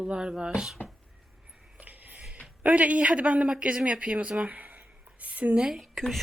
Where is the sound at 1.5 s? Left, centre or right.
Right.